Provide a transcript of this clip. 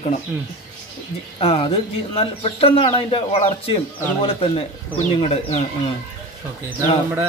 അത് നല്ല പെട്ടെന്നാണ് അതിന്റെ വളർച്ചയും അതുപോലെ തന്നെ കുഞ്ഞുങ്ങളുടെ. ഓക്കെ, ഇതാണ് നമ്മുടെ.